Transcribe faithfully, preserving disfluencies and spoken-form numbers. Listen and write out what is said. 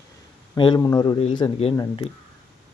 மேலும் இன்னொரு வீடியோவில் சந்திக்கிறேன். நன்றி.